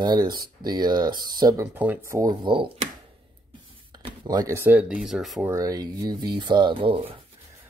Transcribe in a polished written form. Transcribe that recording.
That is the 7.4 volt. Like I said, these are for a UV5R.